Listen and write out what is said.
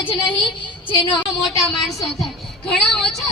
જ નહીં જેનો મોટા માણસો થાય. ઘણા ઓછા.